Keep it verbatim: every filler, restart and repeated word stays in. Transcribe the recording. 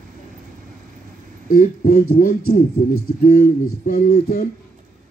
eight point one two for Mister Gale in his final attempt.